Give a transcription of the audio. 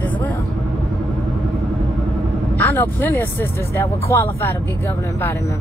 As well. I know plenty of sisters that would qualify to be governing body members.